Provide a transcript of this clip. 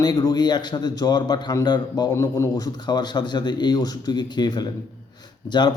অনেক রোগী একসাথে জ্বর বা ঠান্ডার বা অন্য কোনো ওষুধ খাওয়ার সাথে সাথে এই ওষুধটিকে খেয়ে ফেলেন, যার।